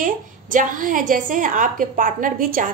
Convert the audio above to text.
जहां है जैसे हैं आपके पार्टनर भी चाहते।